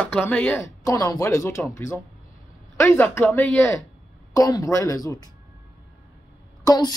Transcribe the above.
Acclamaient hier quand on envoyait les autres en prison. Eux, ils acclamaient hier quand on broyait les autres. Quand on